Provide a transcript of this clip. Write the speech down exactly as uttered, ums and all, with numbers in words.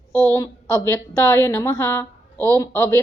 ओम अव्यक्ताय नमः. ओम.